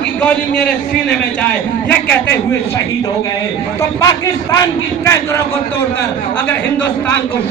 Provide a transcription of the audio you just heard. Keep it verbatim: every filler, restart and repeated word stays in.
की गोली मेरे सीने में जाए, ये कहते हुए शहीद हो गए। तो पाकिस्तान की टैंकरों को तोड़कर अगर हिंदुस्तान को।